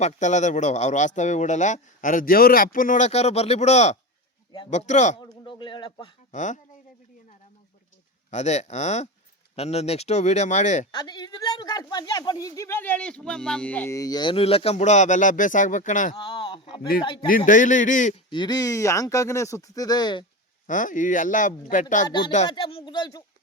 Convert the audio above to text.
ಪಕ್ಕದಲ್ಲದ ಬಿಡು, ಅವ್ರು ವಾಸ್ತವ್ಯ ಬಿಡಲ್ಲ. ಅರೆ ದೇವ್ರು ಅಪ್ಪು ನೋಡಕ್ಕಾರ ಬರ್ಲಿ ಬಿಡು ಭಕ್ತರು. ನೋಡ್ಕೊಂಡು ಹೋಗ್ಲಿ ಹೇಳಪ್ಪ. ಹಾ, ಅದೇ. ಹಾ, ನನ್ನ ನೆಕ್ಸ್ಟ್ ವಿಡಿಯೋ ಮಾಡಿ. ಅದು ಇದ್ರಲ್ಲಾರು ಕರ್ಕೊಂಡ್ ಬಂದ್ಯಾ? ಇದ್ದಿ ಮೇಲೆ ಹೇಳಿ. ಏನು ಇಲ್ಲ ಬಿಡು, ಅವೆಲ್ಲ ಅಭ್ಯಾಸ ಆಗ್ಬೇಕಣ. ನೀನ್ ಡೈಲಿ ಇಡೀ ಇಡೀ ಹಾಂಗ್ಕಾಂಗ್ನೇ ಸುತ್ತಿದೆ. ಹಾ, ಈ ಎಲ್ಲ ಬೆಟ್ಟ ಗುಡ್ಡ. ಮುಗ್ದೋಯ್ತು.